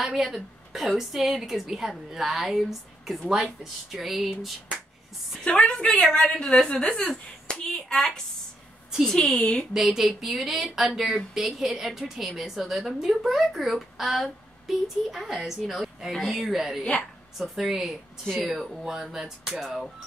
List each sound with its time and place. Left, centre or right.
0.0 s a woman's voice: centre
5.7 s a woman's voice: left
9.8 s a woman's voice: centre